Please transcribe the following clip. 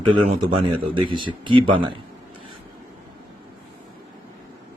হোটেলের মতো বানিয়ে দাও, দেখি সে কি বানায়।